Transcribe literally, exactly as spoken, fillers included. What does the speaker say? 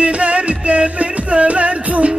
Demir döver.